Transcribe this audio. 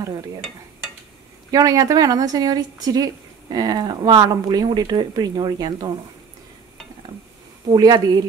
കറിയത്. ഈ ഉണങ്ങിയാത്ത വേണമെന്ന് വെച്ചിട്ടുണ്ടെങ്കിൽ ഒരു ഇച്ചിരി വാളംപുളിയും കൂടിയിട്ട് പിഴിഞ്ഞൊഴിക്കാൻ തോന്നും. പുളി അധികം.